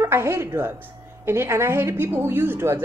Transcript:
I hated drugs. And I hated people who use drugs.